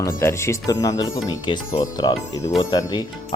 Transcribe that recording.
దర్శిస్తున్నందుకు మీకే స్తోత్రాలు. ఇదిగో తండ్రి,